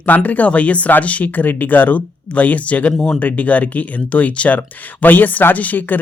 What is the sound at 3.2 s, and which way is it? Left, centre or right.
Speech, left.